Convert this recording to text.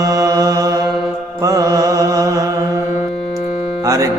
পা। আর।